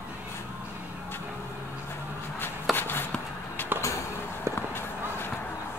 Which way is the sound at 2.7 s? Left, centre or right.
Left.